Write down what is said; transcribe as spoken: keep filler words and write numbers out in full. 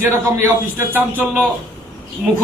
যেরকম এই অফিসটা চাঞ্চল্য মুখ।